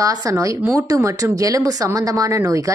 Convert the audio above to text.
காசநோய், மூட்டு மற்றும் எலும்பு சம்பந்தமான நோய்கள்.